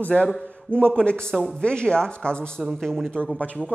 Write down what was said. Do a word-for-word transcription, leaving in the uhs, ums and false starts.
zero, uma conexão V G A, caso você não tenha um monitor compatível com